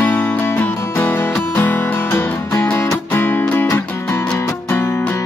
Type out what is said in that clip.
(no speech)